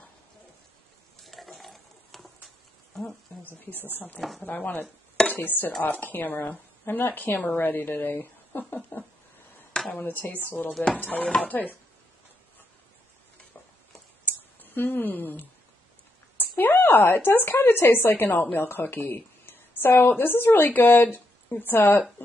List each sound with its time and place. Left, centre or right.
1.2 s a sound: centre
3.8 s a woman's voice: left
5.3 s dishes: left
5.8 s a woman's voice: left
9.7 s a sound: left
9.9 s a woman's voice: left
11.0 s a woman's voice: left
14.2 s a sound: left
17.4 s a woman's voice: left